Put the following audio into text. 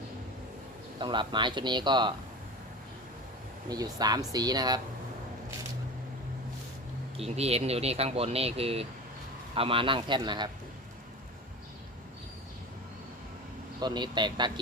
สำหรับไม้ชุดนี้ก็ มีอยู่3สีนะครับ กิ่งที่เห็นอยู่นี่ข้างบนนี่คือ เอามานั่งแท่นนะครับ ต้นนี้แตกตา